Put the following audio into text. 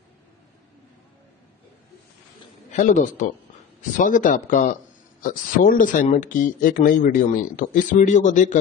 Hello दोस्तों, स्वागत है आपका सोल्ड असाइनमेंट की एक नई वीडियो में। तो इस वीडियो को देखकर।